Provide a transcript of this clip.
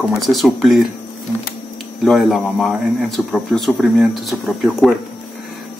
Como ese suplir lo de la mamá en su propio sufrimiento, en su propio cuerpo.